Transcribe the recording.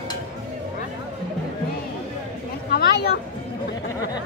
El caballo.